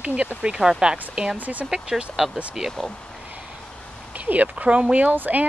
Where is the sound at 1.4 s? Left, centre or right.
Right.